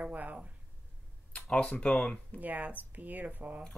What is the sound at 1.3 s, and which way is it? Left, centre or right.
Speech, centre.